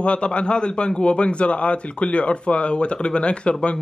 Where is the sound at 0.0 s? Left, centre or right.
Left.